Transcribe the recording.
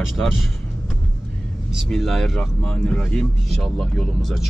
Arkadaşlar, Bismillahirrahmanirrahim. İnşallah yolumuz açık.